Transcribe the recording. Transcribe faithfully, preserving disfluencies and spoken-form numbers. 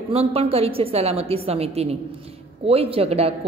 નોંધ પણ કરી છે સલામતી સમિતિની. કોઈ ઝઘડાખોર.